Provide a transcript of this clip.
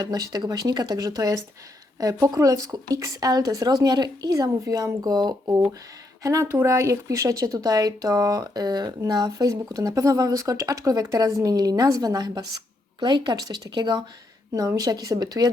Odnośnie tego paśnika, także to jest po królewsku XL, to jest rozmiar i zamówiłam go u Henatura. Jak piszecie tutaj, to na Facebooku to na pewno Wam wyskoczy, aczkolwiek teraz zmienili nazwę na chyba sklejka czy coś takiego. No, misiaki sobie tu jedzą.